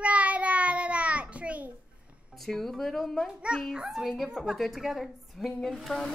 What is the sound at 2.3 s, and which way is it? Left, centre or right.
Speech, centre.